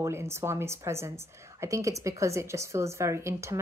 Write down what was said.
In Swami's presence. I think it's because it just feels very intimate.